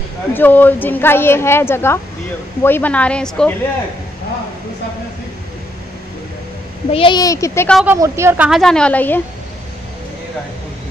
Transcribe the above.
जो जिनका ये है जगह वही बना रहे हैं इसको। भैया ये कितने का होगा मूर्ति और कहाँ जाने वाला है ये?